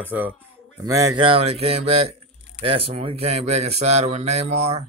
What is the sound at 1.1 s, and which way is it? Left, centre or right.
Speech, right.